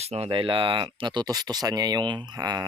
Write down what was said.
No, dahil natutustusan niya yung